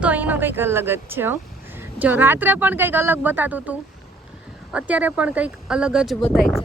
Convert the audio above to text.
તો અહીંનો કંઈક અલગ જ છે હો. જો રાત્રે પણ કંઈક અલગ બતાતું હતું, અત્યારે પણ કંઈક અલગ જ બતાય છે.